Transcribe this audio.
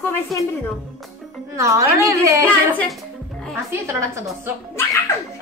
Come sempre no. No, non è vero. Ah sì, te lo lancio addosso.